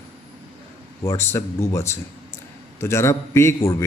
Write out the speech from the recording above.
WhatsApp group আছে। তো যারা পে করবে।